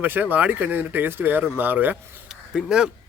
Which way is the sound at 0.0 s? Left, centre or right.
Right.